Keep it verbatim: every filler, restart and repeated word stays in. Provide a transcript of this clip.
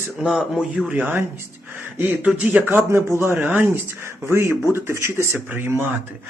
На мою реальність. І тоді, яка б не була реальність, ви її будете вчитися приймати.